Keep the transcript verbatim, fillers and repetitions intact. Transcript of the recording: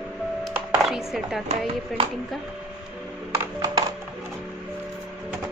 Three set आता है ये पेंटिंग का।